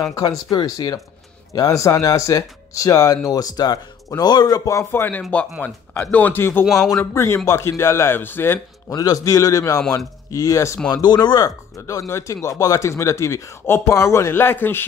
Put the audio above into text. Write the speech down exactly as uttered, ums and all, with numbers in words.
And conspiracy, you know. You understand what I say? Cha no star. Wanna hurry up and find him back, man. I don't even want to bring him back in their lives, see? Wanna just deal with him, yeah, man. Yes, man. Do the work. You don't know a thing about Bag of Things Media T V. Up and running. Like and share.